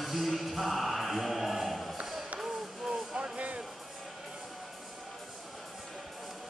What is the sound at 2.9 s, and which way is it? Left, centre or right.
Music, right.